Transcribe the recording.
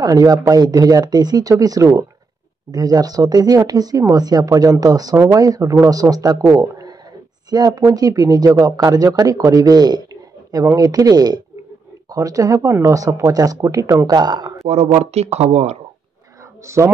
ଆଣିବା ପାଇଁ 2023-24ରୁ 2027-28 ମସିହା ପର୍ଯ୍ୟନ୍ତ ସମବାୟ ଋଣ ସଂସ୍ଥାକୁ ସେୟାର ପୁଞ୍ଜି ବିନିଯୋଗ କାର୍ଯ୍ୟକାରୀ କରିବେ ଏବଂ ଏଥିରେ ଖର୍ଚ୍ଚ ହେବ 950 କୋଟି ଟଙ୍କା। ପରବର୍ତ୍ତୀ ଖବର।